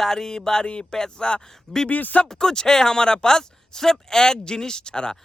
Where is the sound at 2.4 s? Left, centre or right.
Centre.